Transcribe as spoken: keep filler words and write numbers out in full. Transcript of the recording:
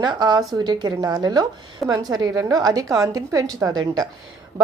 ఆ సూర్యకిరణాలలో మన శరీరంలో అది కాంతిని పెంచుతుందంట.